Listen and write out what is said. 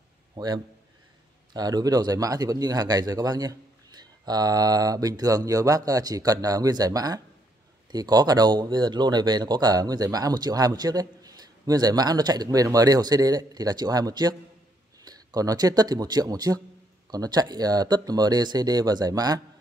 Hộ em. Đối với đầu giải mã thì vẫn như hàng ngày rồi các bác nhé. Bình thường nhiều bác chỉ cần nguyên giải mã thì có cả đầu. Bây giờ lô này về nó có cả nguyên giải mã 1,2 triệu một chiếc đấy. Nguyên giải mã nó chạy được MD hoặc CD đấy thì là 1,2 triệu một chiếc. Còn nó chết tất thì 1 triệu một chiếc. Còn nó chạy tất MD, CD và giải mã.